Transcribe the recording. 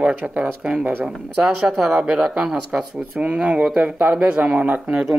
Վարչատարածքային բաժանումն է։ Սա շատ հարաբերական հասկացություն է, որովհետև տարբեր ժամանակներում։